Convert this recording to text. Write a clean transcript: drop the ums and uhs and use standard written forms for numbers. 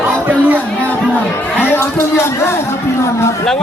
เอาไปเลี้ยงนะพี่น้องให้เอาไปเลี้ยงเลยครับพี่น้องครับ